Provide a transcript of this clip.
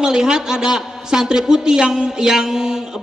Melihat ada santri putih yang.